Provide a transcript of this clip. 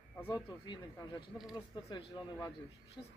Azotów i innych tam rzeczy. No po prostu to, co jest w Zielonym Ładzie już. Wszystko.